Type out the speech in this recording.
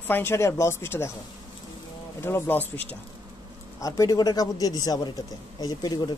Fine sari. আর blouse পিসটা দেখো, এটা হলো ব্লাউজ পিসটা। আর পেটিকোটের কাপড় দিয়ে দিছে আবার এটাতে, এই যে পেটিকোটের।